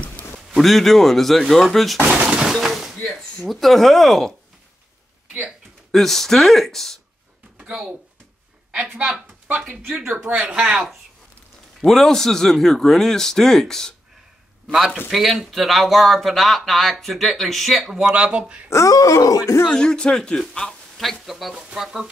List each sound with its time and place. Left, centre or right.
0.6 s speech: centre
2.2 s breaking: centre
2.5 s a sound: centre
3.2 s speech: centre
5.9 s speech: centre
8.9 s speech: centre
9.9 s speech: right
11.8 s speech: centre
15.0 s speech: centre
18.1 s speech: centre
18.7 s speech: left
18.9 s speech: left
19.7 s speech: centre